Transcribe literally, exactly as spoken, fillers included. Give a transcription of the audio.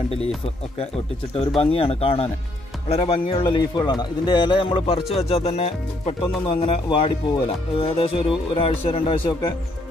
രണ്ട് ലീഫ് ഒക്കെ ഒട്ടിച്ചിട്ട് ഒരു ഭംഗിയാണ് കാണാൻ. വളരെ ഭംഗിയുള്ള ലീഫുകളാണ്. ഇതിന്റെ ഇല നമ്മൾ പറിച്ചു വെച്ചാൽ തന്നെ പെട്ടെന്നൊന്നും അങ്ങനെ വാടിപ്പോകില്ല. ഏകദേശം ഒരു ഒരാഴ്ച രണ്ടാഴ്ച ഒക്കെ.